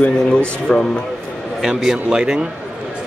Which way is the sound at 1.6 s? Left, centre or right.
Centre.